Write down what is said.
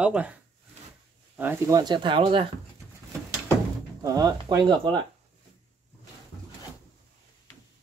Ốc này. Đấy, thì các bạn sẽ tháo nó ra. Đó, quay ngược nó lại.